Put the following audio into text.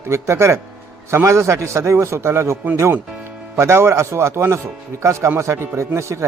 व्यक्त करत समाजासाठी सदैव स्वतःला झोकून देऊन पदावर असो अथवा नसो, विकास कामासाठी प्रयत्नशील.